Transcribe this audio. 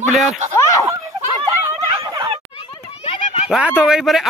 Player रात हो गई पर।